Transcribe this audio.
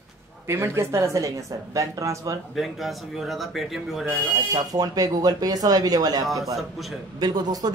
Payment किस तरह से लेंगे sir? Bank transfer? Bank transfer भी हो जाता है, पेटीएम भी हो जाएगा। अच्छा, फोन पे, गूगल पे, ये सब अवेलेबल है आपके पास? सब कुछ है। बिल्कुल दोस्तों।